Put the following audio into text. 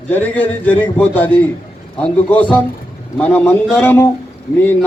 జరిగేది జరిగిపోతుంది. అందుకోసం మనమందరము మీ.